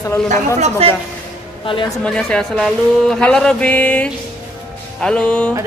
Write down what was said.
Selalu nonton, semoga kalian semuanya sehat selalu. Halo Robi. Halo.